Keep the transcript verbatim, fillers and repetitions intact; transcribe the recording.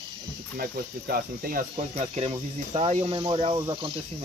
Como é que eu vou explicar? Assim, tem as coisas que nós queremos visitar e o memorial os acontecimentos.